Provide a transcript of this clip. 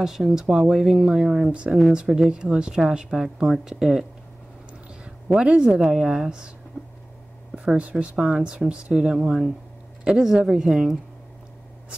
Questions while waving my arms in this ridiculous trash bag marked it. What is it? I asked. First response from student one. It is everything.